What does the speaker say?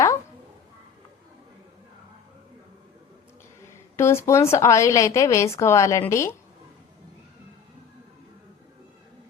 2 spoons oil అయితే వేసుకోవాలండి.